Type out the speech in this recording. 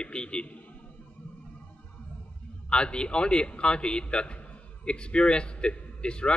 Repeated. As the only country that experienced the destruction.